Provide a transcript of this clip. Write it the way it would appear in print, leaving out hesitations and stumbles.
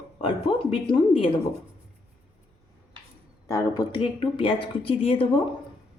অল্প বিট নুন দিয়ে দেবো। তার উপর থেকে একটু পেঁয়াজ কুচি দিয়ে দেবো।